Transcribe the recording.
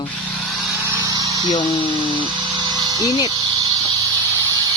Yung init.